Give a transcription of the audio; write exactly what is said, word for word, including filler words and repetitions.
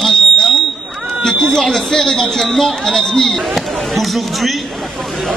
Un gendarme, de pouvoir le faire éventuellement à l'avenir. Aujourd'hui,